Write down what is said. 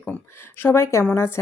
সবাই কেমন আছেন?